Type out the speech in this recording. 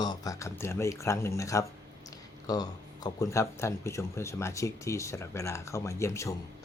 ก็ฝากคำเตือนไว้อีกครั้งหนึ่งนะครับ ก็ขอบคุณครับท่านผู้ชมเพื่อนสมาชิกที่สละเวลาเข้ามาเยี่ยมชม